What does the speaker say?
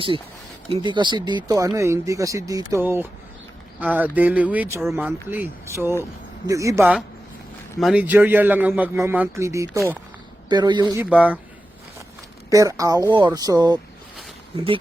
Hindi kasi dito ano eh, hindi kasi dito daily wage or monthly. So, yung iba, managerial lang ang magma-monthly dito. Pero yung iba, per hour. So, hindi.